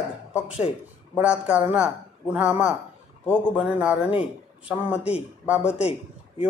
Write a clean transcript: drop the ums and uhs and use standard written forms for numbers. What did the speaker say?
પક્ષે બળાત્કારના ગુન્હામાં ભોગ બનનારની સંમતિ બાબતે.